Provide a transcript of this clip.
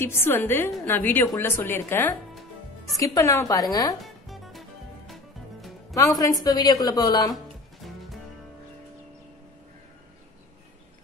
Tips வந்து நான் வீடியோக்குள்ள சொல்லியிருக்கேன், ஸ்கிப் பண்ணாம பாருங்க. வாங்க ஃப்ரெண்ட்ஸ், இப்போ வீடியோக்குள்ள போகலாம்.